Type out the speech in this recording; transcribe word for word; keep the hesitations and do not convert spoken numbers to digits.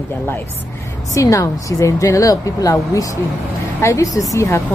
Their lives. See now, she's enjoying. A lot of people are wishing. I used to see her.